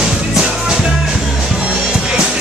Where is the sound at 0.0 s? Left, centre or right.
Centre.